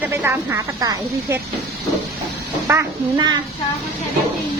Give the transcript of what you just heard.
จะไปตามหากระต่ายพี่เพชร ไปหนูนา เช้าเขาใช้ได้จริง